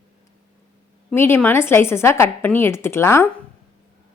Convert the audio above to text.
மீடியமான ஸ்லைசஸாக கட் பண்ணி எடுத்துக்கலாம்.